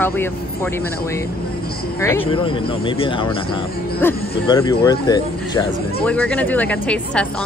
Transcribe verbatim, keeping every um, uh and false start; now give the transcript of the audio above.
Probably a forty minute wait, right? Actually, we don't even know. Maybe an hour and a half. It better be worth it, Jasmine. Well, we're gonna do like a taste test on.